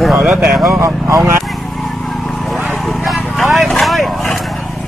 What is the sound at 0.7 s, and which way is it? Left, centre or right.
Speech, right.